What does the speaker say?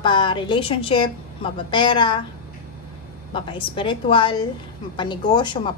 Mapa-relationship, mapa-pera, mapa-spiritual, mapa-negosyo,